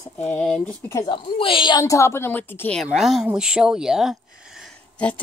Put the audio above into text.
And just because I'm way on top of them with the camera, we'll show you that.